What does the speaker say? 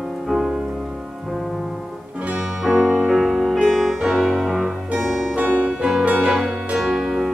(no speech)